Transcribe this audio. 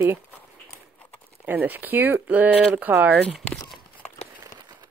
And this cute little card.